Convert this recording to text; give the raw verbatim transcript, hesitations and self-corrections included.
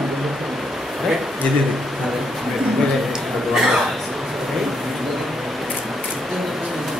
ఇది ఇది.